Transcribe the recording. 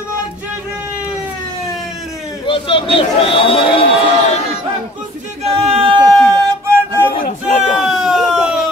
Facci criri! Accussì ca